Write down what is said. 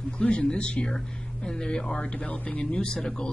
Conclusion this year, and they are developing a new set of goals.